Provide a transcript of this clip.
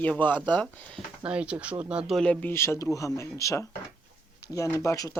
Є вада, навіть якщо одна доля більша, друга менша. Я не бачу.